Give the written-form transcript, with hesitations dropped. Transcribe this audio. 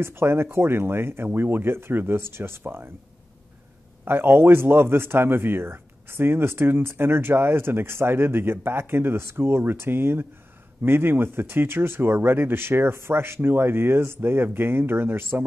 Plan accordingly, and we will get through this just fine. I always love this time of year, seeing the students energized and excited to get back into the school routine, meeting with the teachers who are ready to share fresh new ideas they have gained during their summer.